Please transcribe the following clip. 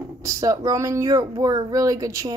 So, Roman, you were a really good champion.